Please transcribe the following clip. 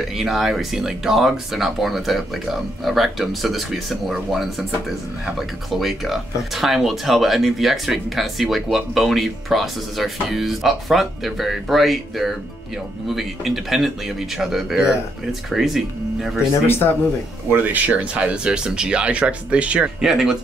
Ani, we've seen like dogs, they're not born with a rectum, so this could be a similar one in the sense that this doesn't have like a cloaca. Time will tell, but I think the x-ray can kind of see like what bony processes are fused. Up front, they're very bright, they're, you know, moving independently of each other. It's crazy. They never stop moving. What do they share inside? Is there some GI tracts that they share? Yeah, I think what's